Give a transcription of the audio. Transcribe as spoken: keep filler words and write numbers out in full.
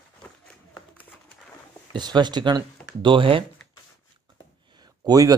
स्पष्टीकरण दो है, कोई।